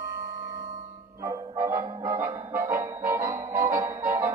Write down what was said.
(no speech)